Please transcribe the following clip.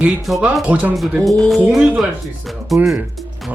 데이터가 저장도 되고 오. 공유도 할 수 있어요. 불.